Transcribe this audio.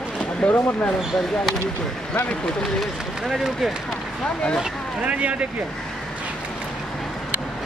डरो मत मैडम, डर के आगे पीछे। मैम एक फोटो मिलेगा? अनन्या जी रुकिए। अनन्या जी यहाँ देखिए।